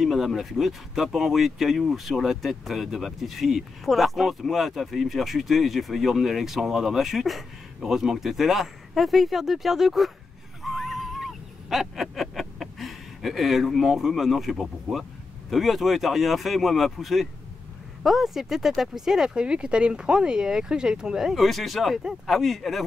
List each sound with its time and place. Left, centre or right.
0.0 s speech: centre
10.6 s a sound: centre
15.5 s speech: centre
21.5 s speech: centre